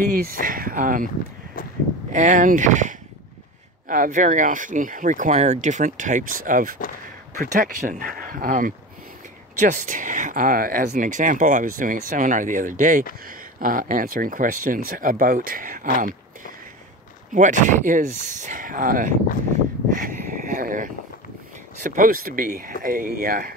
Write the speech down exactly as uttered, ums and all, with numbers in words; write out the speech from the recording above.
Um, and uh, very often require different types of protection. Um, just uh, as an example, I was doing a seminar the other day, uh, answering questions about um, what is uh, uh, supposed to be a uh,